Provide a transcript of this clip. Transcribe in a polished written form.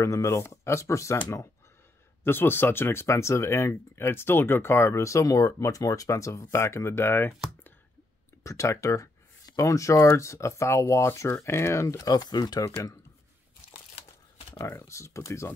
In the middle, Esper Sentinel. This was such an expensive, and it's still a good card, but it's so much more expensive back in the day. Protector, Bone Shards, a Foul Watcher, and a Food Token. All right, let's just put these on.